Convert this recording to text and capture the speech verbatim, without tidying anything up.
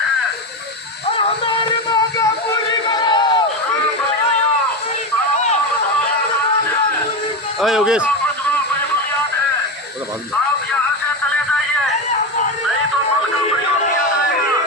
अरे योगेश। आप यहाँ से चले जाइए, नहीं तो बल का प्रयोग किया जाएगा।